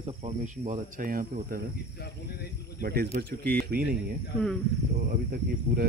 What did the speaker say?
सब फॉर्मेशन बहुत अच्छा यहाँ पे होता है, बट इस बार चूँकि हुई नहीं है तो अभी तक ये पूरा।